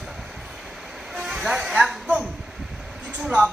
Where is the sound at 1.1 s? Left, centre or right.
Centre.